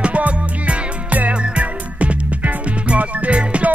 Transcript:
Forgive them, 'cause they don't.